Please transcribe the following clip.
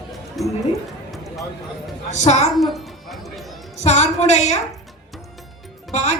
సార్ముడయ్య.